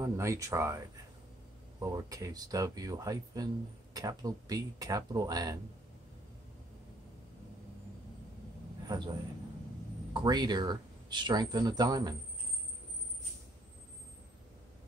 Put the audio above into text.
Nitride, lowercase w hyphen capital B capital N, has a greater strength than a diamond.